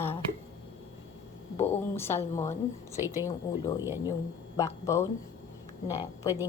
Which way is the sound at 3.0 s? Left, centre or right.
Centre.